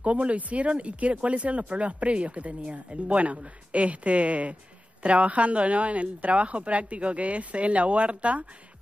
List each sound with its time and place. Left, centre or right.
0.0 s speech: right